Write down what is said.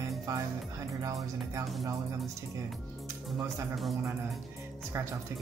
$500 and $1,000 on this ticket. The most I've ever won on a scratch-off ticket.